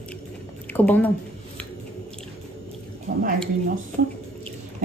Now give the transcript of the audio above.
Ficou bom, não. Ficou amargo, hein? Nossa.